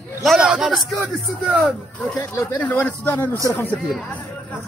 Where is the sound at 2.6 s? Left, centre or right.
Left.